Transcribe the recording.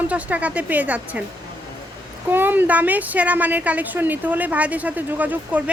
50 টাকাতে পেয়ে যাচ্ছেন। কম দামে সেরা মানের কালেকশন নিতে হলে ভাইদের সাথে যোগাযোগ করবেন।